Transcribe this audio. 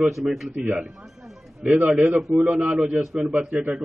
ఎన్క్రోచ్మెంట్లు తీయాలి. లేదా వాళ్ళు ఏదో కూలో నాలో చేసుకొని బతికేటటువంటి.